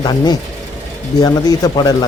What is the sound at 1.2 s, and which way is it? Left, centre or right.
Speech, centre.